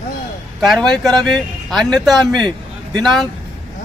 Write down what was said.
कारवाई करावी, अन्यथा आम्ही दिनांक